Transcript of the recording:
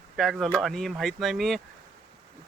Pack झालो आणि माहीत नाही मी.